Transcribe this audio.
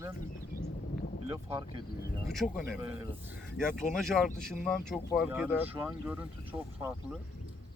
Bile fark ediyor yani. Bu çok önemli. Evet. Yani tonaj artışından çok fark eder. Yani şu an görüntü çok farklı.